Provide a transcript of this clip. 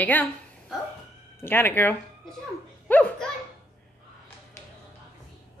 There you go. Oh. You got it, girl. Good job. Woo! Good.